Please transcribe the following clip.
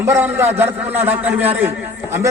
సంబరంగా జరుపుకున్న doctor BR.